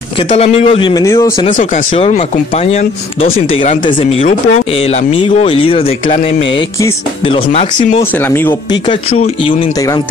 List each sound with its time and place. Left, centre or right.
0.3 s speech: left
1.4 s speech: left
8.2 s speech: centre
8.8 s speech: left